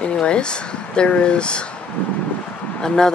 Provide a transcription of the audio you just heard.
Anyways, there is another.